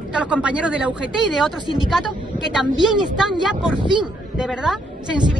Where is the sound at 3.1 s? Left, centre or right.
Centre.